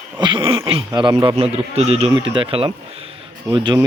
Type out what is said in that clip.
আর আমরা আপনাদের উক্ত যে জমিটি দেখালাম, ওই জমি।